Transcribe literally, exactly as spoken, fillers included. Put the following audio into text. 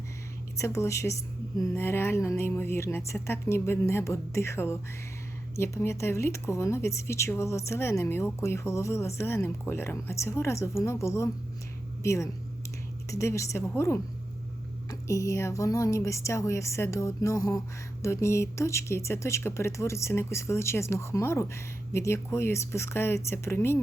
І це було щось нереально неймовірне. Це так, ніби небо дихало. Я пам'ятаю, влітку воно відсвічувало зеленим, і око його ловило зеленим кольором, а цього разу воно було білим. І ти дивишся вгору, і воно ніби стягує все до одного, до однієї точки, і ця точка перетворюється на якусь величезну хмару, від якої спускаються проміння.